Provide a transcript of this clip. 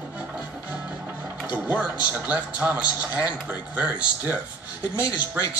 The works had left Thomas's handbrake very stiff. It made his brakes